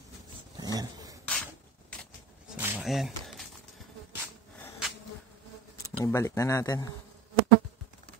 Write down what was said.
Ayan. So, ayan. Ibalik na natin.